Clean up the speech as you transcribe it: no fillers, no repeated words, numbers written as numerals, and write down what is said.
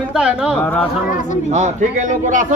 मिलता है ना? हाँ, ठीक है, इन लोगों को राशन।